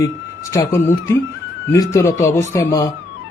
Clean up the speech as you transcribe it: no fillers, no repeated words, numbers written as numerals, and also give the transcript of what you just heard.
স্টাকন মূর্তি। নৃত্যরত অবস্থায় মা।